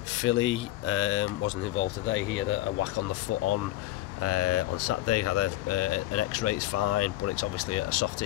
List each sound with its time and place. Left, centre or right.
0.1 s speech: left